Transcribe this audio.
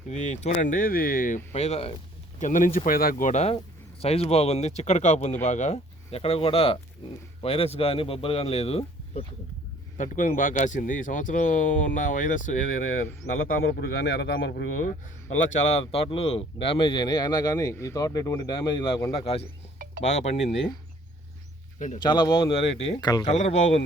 ఇది చూడండి, ఇది కింద నుంచి పైదాకా కూడా సైజు బాగుంది, చిక్కడి కాపు ఉంది బాగా. ఎక్కడ కూడా వైరస్ కానీ బొబ్బలు కానీ లేదు. తట్టుకొని బాగా కాసింది. ఈ సంవత్సరం ఉన్న వైరస్ ఏదైనా నల్ల తామర పురుగు కానీ ఎర్ర తామర పురుగు వల్ల చాలా తోటలు డ్యామేజ్ అయినాయి. అయినా కానీ ఈ తోటలు ఎటువంటి డ్యామేజ్ లేకుండా కాసి బాగా పండింది. చాలా బాగుంది వెరైటీ, కలర్ బాగుంది.